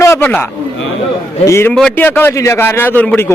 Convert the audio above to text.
കുഴപ്പമില്ല. ഇരുമ്പ് പെട്ടി വെക്കാൻ പറ്റില്ല, കാരണം അത് തുരുമ്പിടിക്കും.